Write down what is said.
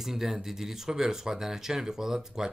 იმდენად დიდი რიცხვებია, რომ სხვა დანარჩენები ყველა.